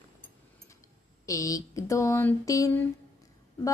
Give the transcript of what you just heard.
1, 2, 3.